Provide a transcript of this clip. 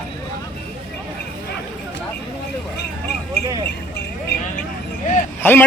ಅಲ್ಲಿ.